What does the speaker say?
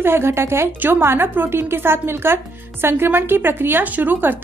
वह घटक है जो मानव प्रोटीन के साथ मिलकर संक्रमण की प्रक्रिया शुरू करता।